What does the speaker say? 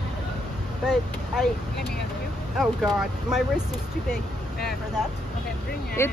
But I, Let me help you. Oh God, my wrist is too big for that. Okay, bring your